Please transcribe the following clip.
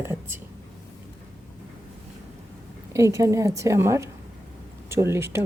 দেখাচ্ছি। এইখানে আছে আমার 40টা।